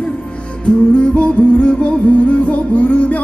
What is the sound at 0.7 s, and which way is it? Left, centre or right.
Music, left.